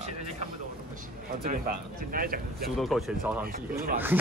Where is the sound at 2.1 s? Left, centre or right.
Right.